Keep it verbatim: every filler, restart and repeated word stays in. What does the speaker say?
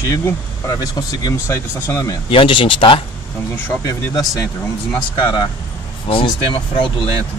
Para ver se conseguimos sair do estacionamento. E onde a gente tá? Estamos no Shopping Avenida Center. Vamos desmascarar Vamos... o sistema fraudulento.